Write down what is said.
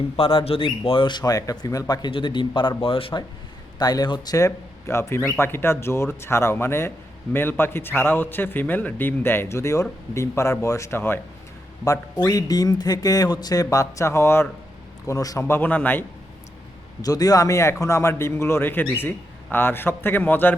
পাড়ার যদি বয়স হয়, একটা ফিমেল পাখির যদি ডিম পাড়ার বয়স হয়, তাইলে হচ্ছে ফিমেল পাখিটা জোর ছাড়াও, মানে মেল পাখি ছাড়াও হচ্ছে ফিমেল ডিম দেয় যদি ওর ডিম পাড়ার বয়সটা হয়। বাট ওই ডিম থেকে হচ্ছে বাচ্চা হওয়ার কোনো সম্ভাবনা নাই, যদিও আমি এখনও আমার ডিমগুলো রেখে দিছি। আর সবথেকে মজার